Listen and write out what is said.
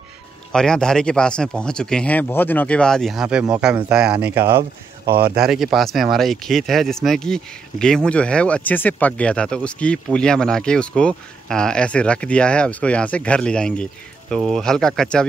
और यहाँ धारे के पास में पहुँच चुके हैं। बहुत दिनों के बाद यहाँ पे मौका मिलता है आने का अब। और धारे के पास में हमारा एक खेत है जिसमें कि गेहूं जो है वो अच्छे से पक गया था, तो उसकी पुलियाँ बना के उसको ऐसे रख दिया है। अब इसको यहाँ से घर ले जाएंगे। तो हल्का कच्चा भी।